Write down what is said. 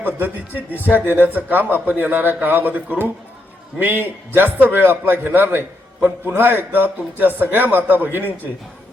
पद्धतीची दिशा देण्याचं काम आपण येणाऱ्या काळामध्ये करू. मी जास्त वेळ आपला घेणार नाही, पण पुन्हा एकदा तुमच्या सगळ्या माता भगिनींचे.